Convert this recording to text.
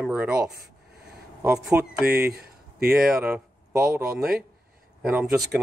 Hammer it off. I've put the outer bolt on there, and I'm just going